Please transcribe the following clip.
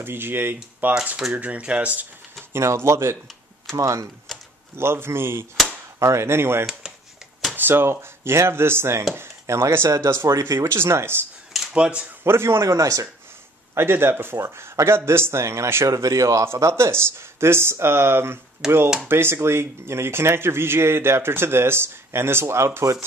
VGA box for your Dreamcast. You know, love it. Come on. Love me. Alright, anyway. So, you have this thing. And like I said, it does 480p, which is nice. But what if you want to go nicer? I did that before. I got this thing, and I showed a video off about this. This will basically, you know, you connect your VGA adapter to this, and this will output